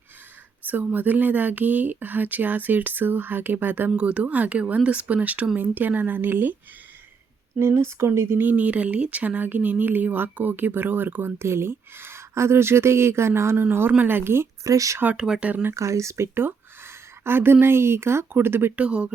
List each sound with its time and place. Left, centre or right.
0.6 s speech: right
7.6 s speech: right
14.7 s speech: right
15.1 s speech: centre
15.7 s speech: right
18.8 s speech: centre